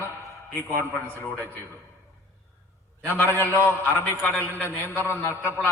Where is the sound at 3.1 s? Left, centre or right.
Left.